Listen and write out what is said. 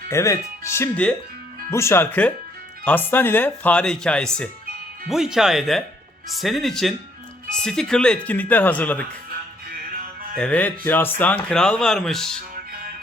Evet, şimdi bu şarkı Aslan ile Fare hikayesi. Bu hikayede senin için stickerlı etkinlikler hazırladık. Evet, bir aslan kral varmış.